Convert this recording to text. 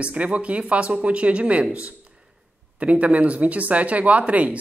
Escrevo aqui e faço uma continha de menos. 30 menos 27 é igual a 3.